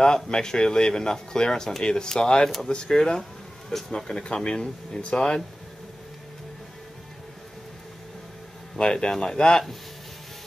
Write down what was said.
Up. Make sure you leave enough clearance on either side of the scooter so it's not going to come in inside. Lay it down like that.